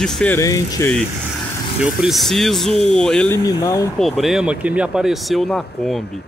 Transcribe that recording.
Diferente aí. Eu preciso eliminar um problema que me apareceu na Kombi.